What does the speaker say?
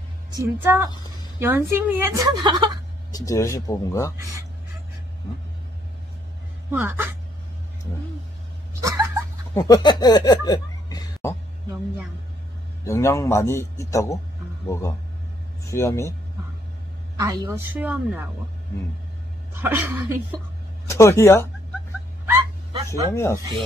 진짜 열심히 했잖아. 진짜 열심히 뽑은 거야? 응? 와. 왜? 어? 영양. 영양 많이 있다고? 어. 뭐가? 수염이? 아, 이거 수염이라고? 응. 털 아니고? 털이야? 수염이야, 수염.